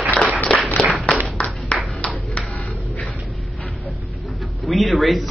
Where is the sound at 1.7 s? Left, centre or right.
Left.